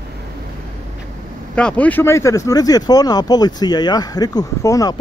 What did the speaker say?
Tā, puišu meitenes, nu redziet, fonā policija, ja? Reku, fonā.